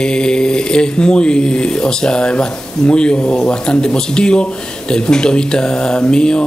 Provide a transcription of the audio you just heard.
Es muy, o sea, muy bastante positivo desde el punto de vista mío.